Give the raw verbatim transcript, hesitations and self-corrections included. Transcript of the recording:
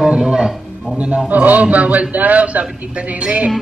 Dalawa. Mauna na ako kumain. Oo, bawal daw, sabi Tita Nene.